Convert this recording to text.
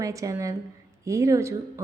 My channel. ఈరోజు